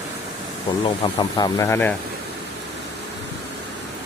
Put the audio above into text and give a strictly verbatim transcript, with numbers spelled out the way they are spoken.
ฝนลงพรำๆๆนะฮะเนี่ย